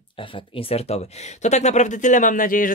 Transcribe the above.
Efekt insertowy. To tak naprawdę tyle. Mam nadzieję, że